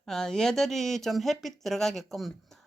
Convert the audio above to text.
얘들이 좀 햇빛 들어가게끔.